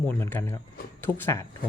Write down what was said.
มูลเหมือนกันนะครับ ทุกศาสตร์